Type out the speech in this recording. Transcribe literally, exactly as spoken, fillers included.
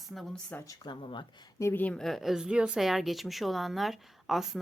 Aslında bunu size açıklamamak. Ne bileyim, özlüyorsa eğer geçmişi olanlar aslında.